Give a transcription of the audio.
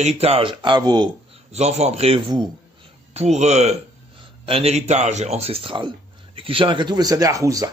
Héritage à vos enfants après vous pour un héritage ancestral. Et.